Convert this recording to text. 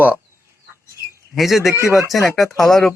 এই যে দেখতে পাচ্ছেন একটা থালার।